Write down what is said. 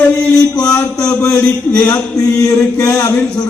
விழி பார்த்தபடி வியாத்து இருக்க அப்படின்னு சொல்ற.